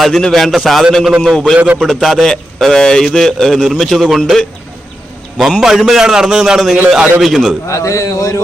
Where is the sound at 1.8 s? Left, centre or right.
Centre.